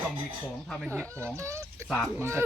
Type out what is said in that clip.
ต้องมีของถ้าไม่มีของสากมันก็